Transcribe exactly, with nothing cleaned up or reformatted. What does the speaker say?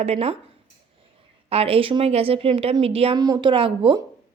যাবে না। আর এই সময় গ্যাসের ফ্লেমটা মিডিয়াম মতো রাখবো।